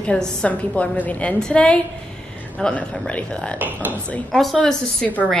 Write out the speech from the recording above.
Because some people are moving in today. I don't know if I'm ready for that, honestly. Also, this is super random.